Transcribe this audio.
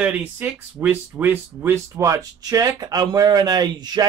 36, wristwatch check. I'm wearing a J.